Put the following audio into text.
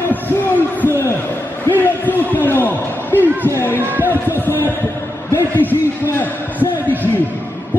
Schulz, Villa Zuccaro vince il terzo set 25-16.